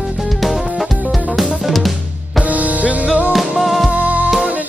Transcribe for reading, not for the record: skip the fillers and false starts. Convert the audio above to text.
In the morning.